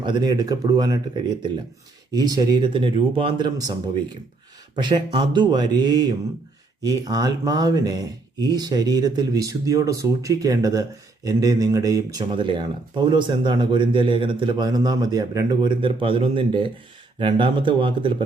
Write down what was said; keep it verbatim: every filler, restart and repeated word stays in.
അതിനെ എടുക്കപ്പെടുവാനായിട്ട് കഴിയത്തില്ല. ഈ ശരീരത്തിന് രൂപാന്തരം സംഭവിക്കും. പക്ഷേ അതുവരെയും ഈ ആത്മാവിനെ ഈ ശരീരത്തിൽ വിശുദ്ധിയോടെ സൂക്ഷിക്കേണ്ടത് എന്റെ നിങ്ങളുടെയും ചുമതലയാണ്. പൗലോസ് എന്താണ് കൊരിന്ത്യ ലേഖനത്തിൽ പതിനൊന്നാം അധ്യായം രണ്ട് കൊരിന്ത്യർ പതിനൊന്നിന്റെ രണ്ടാമത്തെ വാക്യത്തിൽ.